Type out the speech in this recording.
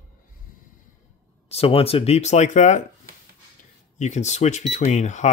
So once it beeps like that, you can switch between high